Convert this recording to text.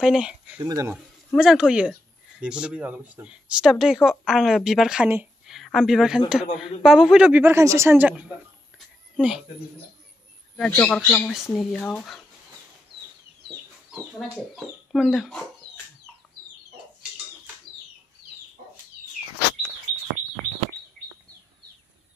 ओमफ्राय नै बे मोजां नङा? मोजांथ' इयो। बेखौनो बे आगोलाव सिथाब। सिथाबदो बेखौ आङो बिबार खानि, आं बिबार खानिथ' बाबु फैद' बिबार खानोसै सानजों। नै बिराद जगार खालामगासिनो बेयाव। मोनदों।